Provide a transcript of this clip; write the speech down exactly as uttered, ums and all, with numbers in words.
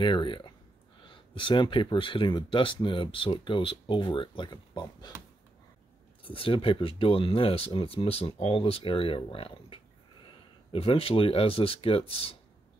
Area. The sandpaper is hitting the dust nib, so it goes over it like a bump. The sandpaper's doing this, and it's missing all this area around. Eventually, as this gets